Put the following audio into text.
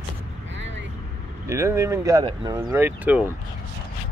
Riley. He didn't even get it, and it was right to him.